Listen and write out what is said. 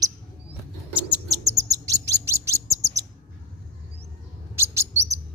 (no speech)